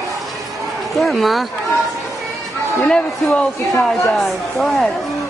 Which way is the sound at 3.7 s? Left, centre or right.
Centre.